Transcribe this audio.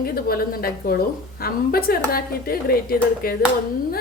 ഇതുപോലെ ഒന്ന് ഉണ്ടാക്കിക്കോളൂ. അമ്പ ചെറുതാക്കിയിട്ട് ഗ്രേറ്റ് ചെയ്തെടുക്കരുത്. ഒന്ന്.